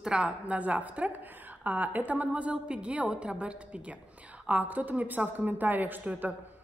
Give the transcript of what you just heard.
Утра на завтрак. Это «Мадемуазель Пиге» от Роберт Пиге. Кто-то мне писал в комментариях, что это